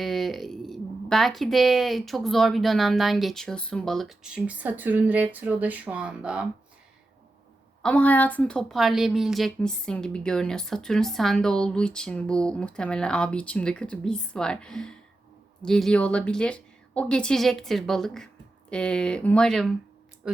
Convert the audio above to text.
Belki de çok zor bir dönemden geçiyorsun balık. Çünkü Satürn retroda şu anda. Ama hayatını toparlayabilecekmişsin gibi görünüyor. Satürn sende olduğu için bu muhtemelen abi içimde kötü bir his var. Geliyor olabilir. O geçecektir balık. Umarım.